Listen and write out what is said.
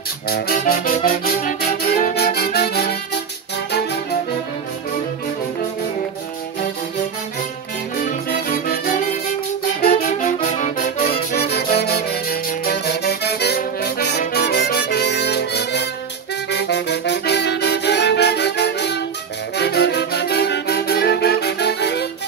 (no speech)